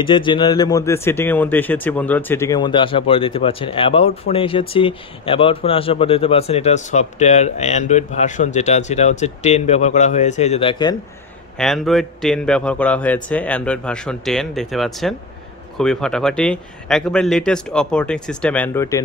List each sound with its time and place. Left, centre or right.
0.0 s speech: centre
11.5 s a man's voice: centre